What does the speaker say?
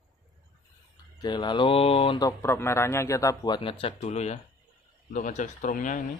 Oke, lalu untuk probe merahnya kita buat ngecek dulu ya. Untuk ngecek strumnya ini.